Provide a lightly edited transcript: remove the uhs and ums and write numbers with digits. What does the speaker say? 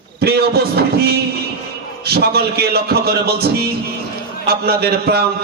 প্রিয় উপস্থিতি, সকলকে লক্ষ্য করে বলছি, আপনাদের প্রাণ।